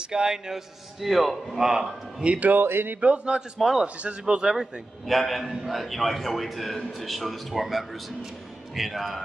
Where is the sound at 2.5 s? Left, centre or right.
Right.